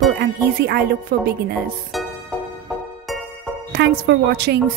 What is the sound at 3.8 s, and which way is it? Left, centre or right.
Speech, right.